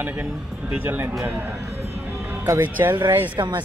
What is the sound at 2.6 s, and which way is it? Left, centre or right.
Speech, right.